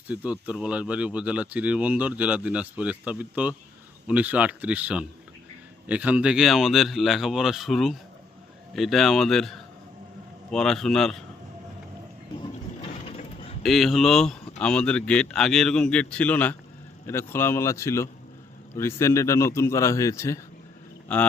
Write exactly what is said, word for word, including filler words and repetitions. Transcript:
স্থিত উত্তর পলাশবাড়ী উপজেলা চিরিরবন্দর, জেলা দিনাজপুর, স্থাপিত উনিশশো আটত্রিশ সন। এখান থেকে আমাদের লেখাপড়া শুরু। এটা আমাদের পড়াশোনার। এই হলো আমাদের গেট। আগে এরকম গেট ছিল না, এটা খোলামেলা ছিল। রিসেন্ট এটা নতুন করা হয়েছে।